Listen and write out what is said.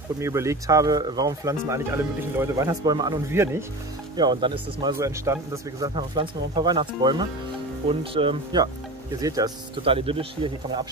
Und mir überlegt habe, warum pflanzen eigentlich alle möglichen Leute Weihnachtsbäume an und wir nicht? Ja, und dann ist es mal so entstanden, dass wir gesagt haben, pflanzen wir mal ein paar Weihnachtsbäume. Und ja, ihr seht ja, es ist total idyllisch hier. Hier kann man